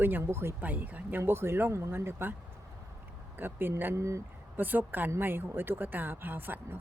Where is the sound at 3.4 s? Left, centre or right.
Right.